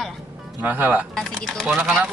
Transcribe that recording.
Nggak salah. Segitu. Ponakan aku.